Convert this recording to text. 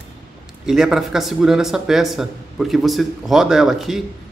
Ele é para ficar segurando essa peça, porque você roda ela aqui.